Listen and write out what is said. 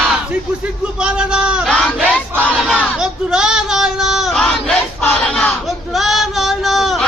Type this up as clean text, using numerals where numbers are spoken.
సిగ్గు సిగ్గు పాలన. వద్దురా నాయన, వద్దురా నాయన.